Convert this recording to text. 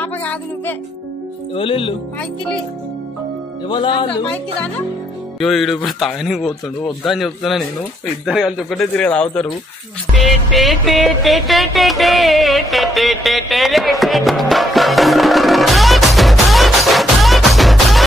కాదు నువ్వే. ఎవరు? మైథిలి. ఎవరు? అయ్యో వీడు ఇప్పుడు తాగని పోతుండు, వద్దని చెప్తున్నా నేను. ఇద్దరు కలిసి ఒకటే తిరిగి తాగుతారు.